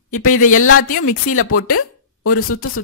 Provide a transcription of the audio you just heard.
இப்போ இதை எல்லாத்தையும் மிக்சியில போட்டு ஒரு சுத்து.